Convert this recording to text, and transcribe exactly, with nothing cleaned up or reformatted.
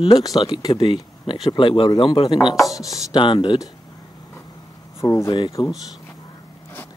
Looks like it could be an extra plate welded on, but I think that's standard for all vehicles.